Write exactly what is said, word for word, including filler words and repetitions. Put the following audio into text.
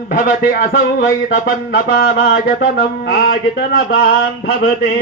Bhavati అసౌ why తపన్నపానాయతనం. ఆయతనవాన్ Bhavati.